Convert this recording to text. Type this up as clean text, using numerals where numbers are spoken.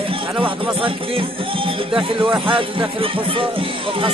على واحد المسار كبير داخل الواحات وداخل القصر.